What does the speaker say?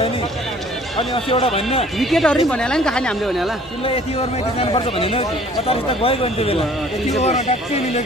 अनि अस्ति एउटा भन्न विकेटहरू नि भने होला नि खाने हामीले भने होला। तिमीलाई यति ओभरमा यति जानुपर्छ भनेन, 50 त गयो नि त्यो बेला। यति ओभरमा ट्याक्कै मिल्यो।